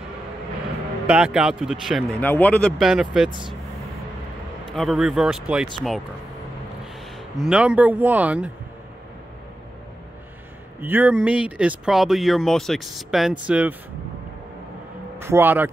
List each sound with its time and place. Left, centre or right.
1.0 s speech: centre
3.3 s speech: right
4.7 s speech: centre
7.3 s speech: centre
10.8 s speech: centre
15.1 s speech: centre